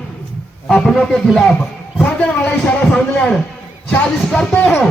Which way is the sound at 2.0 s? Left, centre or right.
Left.